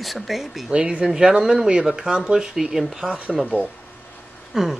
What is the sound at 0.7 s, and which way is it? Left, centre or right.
Speech, right.